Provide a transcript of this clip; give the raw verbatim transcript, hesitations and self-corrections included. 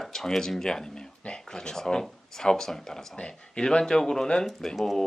정해진 게 아니네요. 네, 그렇죠. 그래서 사업성에 따라서. 네, 일반적으로는 네. 뭐.